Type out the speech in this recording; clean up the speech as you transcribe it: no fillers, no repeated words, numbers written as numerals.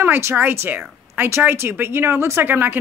I try to, but you know, it looks like I'm not going